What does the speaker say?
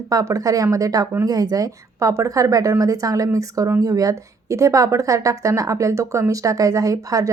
पापडखार यामध्ये टाकून घ्यायचा आहे. पापडखार बॅटरमध्ये चांगलं मिक्स करून घेऊयात. इथे पापडखार टाकताना आपल्याला तो कमीच टाकायचा आहे, फार.